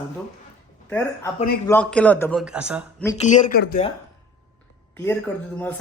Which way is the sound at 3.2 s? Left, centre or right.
Left.